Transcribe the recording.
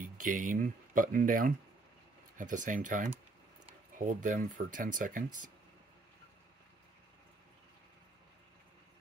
Game button down at the same time. Hold them for 10 seconds.